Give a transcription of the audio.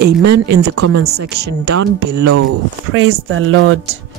amen in the comment section down below. Praise the Lord.